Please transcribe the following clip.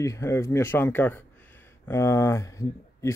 W mieszankach i